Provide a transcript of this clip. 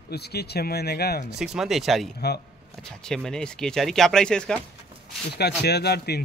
उसकी 6 महीने का है। 6 month HRE। हाँ। अच्छा, 6 महीने इसकी HRE। क्या प्राइस है इसका? उसका 6300।